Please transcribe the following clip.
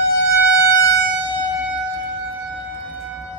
(no speech)